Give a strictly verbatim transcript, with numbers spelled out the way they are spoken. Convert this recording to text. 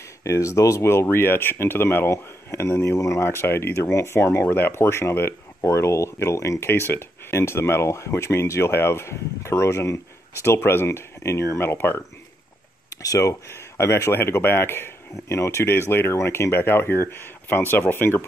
is those will re-etch into the metal, and then the aluminum oxide either won't form over that portion of it, or it'll it'll encase it into the metal, which means you'll have corrosion still present in your metal part. So I've actually had to go back, you know, two days later when I came back out here, I found several fingerprints.